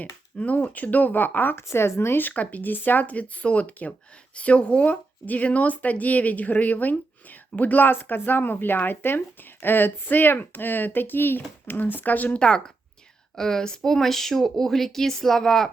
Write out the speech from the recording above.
Ну, чудова акція, знижка 50%. Всього 99 гривень. Будь ласка, замовляйте. Це такий, скажімо так, з помощью углекислого.